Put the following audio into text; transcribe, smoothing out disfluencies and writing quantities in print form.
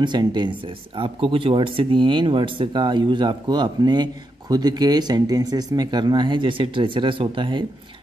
Sentences. आपको कुछ words दिए हैं, इन वर्ड्स का यूज़ आपको अपने खुद के सेंटेंसेस में करना है। जैसे ट्रेचरस होता है।